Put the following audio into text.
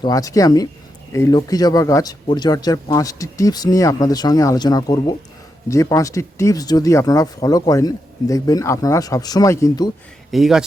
তো আজকে আমি এই লক্ষ্মী জবা গাছ পরিচর্যার 5টি টিপস নিয়ে আপনাদের সঙ্গে আলোচনা করব। যে 5টি টিপস যদি আপনারা ফলো করেন, দেখবেন আপনারা সবসময় কিন্তু এই গাছ।